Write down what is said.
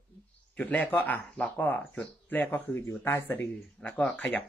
จุดแรกก็เราก็จุดแรกก็คืออยู่ใต้สะดือ แล้วก็ขยับ